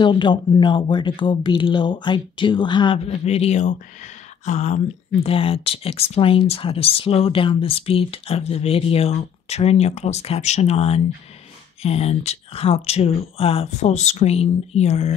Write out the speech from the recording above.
Still don't know where to go below, I do have a video that explains how to slow down the speed of the video, turn your closed caption on, and how to full screen your